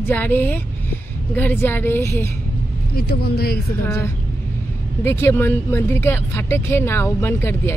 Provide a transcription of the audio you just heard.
जा रहे हैं, घर जा रहे हैं। এই তো বন্ধ হয়ে গেছে দরজা। देखिए मंदिर का फाटक है ना, वो बंद कर दिया।